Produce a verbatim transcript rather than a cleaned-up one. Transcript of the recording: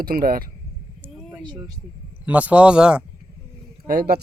তোমরা আর মাছ পাওয়া যায়? এই।